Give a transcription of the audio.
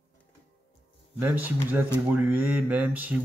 Même si vous êtes évolué, même si